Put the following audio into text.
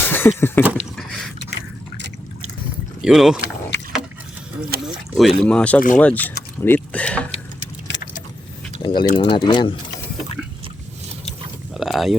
Yun oh. Uy, limasag mga bads. Malit. Tanggalin lang natin yan. Para ayos.